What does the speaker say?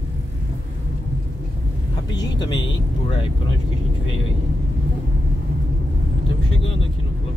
Rapidinho também, hein? Por aí, por onde que a gente veio aí. Estamos chegando aqui no